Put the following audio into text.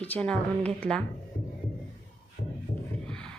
Kitchen आवरून घेतला.